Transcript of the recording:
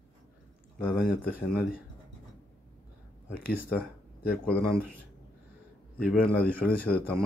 La araña tegenaria. Aquí está, ya cuadrándose. Y vean la diferencia de tamaño.